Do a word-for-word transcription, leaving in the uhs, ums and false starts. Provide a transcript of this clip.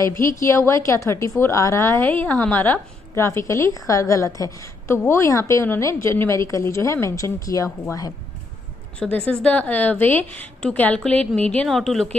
भी किया हुआ है, क्या थर्टी फोर आ रहा है या हमारा ग्राफिकली गलत है, तो वो यहाँ पे उन्होंने न्यूमेरिकली जो है मेंशन किया हुआ है। So this is the way to calculate median और टू लोकेट।